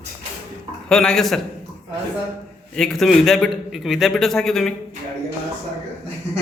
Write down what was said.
हो नागेश सर. हा सर. एक तुम्ही विद्यापीठ, एक विद्यापीठच आहे की तुम्ही? गाडगे महाराज सारखं.